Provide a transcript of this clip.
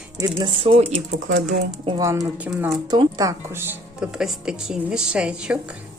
Віднесу і покладу у ванну кімнату. Також тут ось такий мішечок.